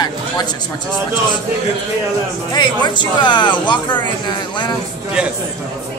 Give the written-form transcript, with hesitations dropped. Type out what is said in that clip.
Watch this, watch this, watch this. Hey, weren't you a walker in Atlanta? Yes.